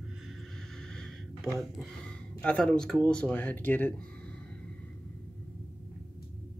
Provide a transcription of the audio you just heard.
But I thought it was cool, so I had to get it.